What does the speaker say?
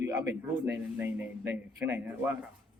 อาเหม็นพูดในข้างในนะว่า